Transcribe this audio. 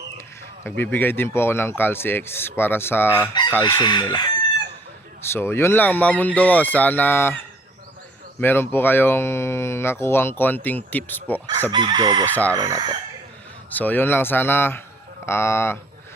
Nagbibigay din po ako ng Calciex para sa calcium nila. So yun lang, mamundo ko. Sana meron po kayong nakuhang konting tips po sa video ko sa araw na to. So yun lang sana.